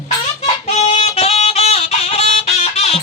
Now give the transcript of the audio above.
(no speech)